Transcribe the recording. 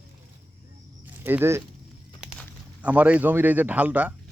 এই যে আমার এই জমির এই যে ঢালটা,